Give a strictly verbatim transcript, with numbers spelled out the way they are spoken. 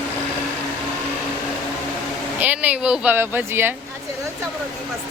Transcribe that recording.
એને બહુ ભાવે ભજીયા. આજે રલચામણો દિવસ.